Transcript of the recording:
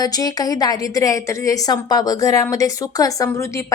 जे काही दारिद्र्य आहे तर ते संपावं, घरामध्ये सुख समृद्धी.